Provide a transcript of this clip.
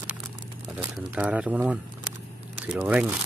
Ada tentara teman-teman. Si loreng.